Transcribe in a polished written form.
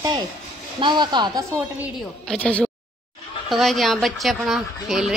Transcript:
मैं वो कहा था शॉर्ट वीडियो। अच्छा। तो गाइस यहाँ बच्चे अपना खेल रहे।